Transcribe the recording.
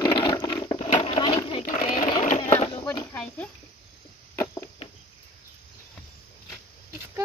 हमारे घर के पेड़ है, मैंने आप लोगों को दिखाए थे। इसका।